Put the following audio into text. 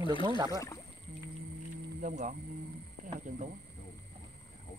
Được mướn đập á. Gom gọn cái hậu trường tủ.